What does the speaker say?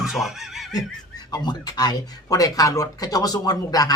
สอบ เอามาขาย พอได้ค่ารถ เขาเจ้ามาส่งฮอดมุกดาหา